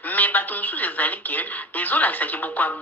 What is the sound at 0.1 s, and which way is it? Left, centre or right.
A woman's voice, left.